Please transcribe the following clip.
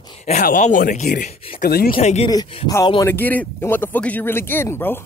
And how I want to get it. Because if you can't get it how I want to get it, then what the fuck is you really getting, bro?